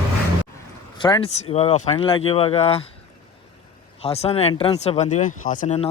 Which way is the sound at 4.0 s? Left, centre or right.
Left.